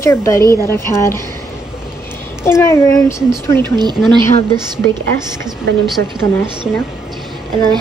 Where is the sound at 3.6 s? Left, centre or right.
Centre.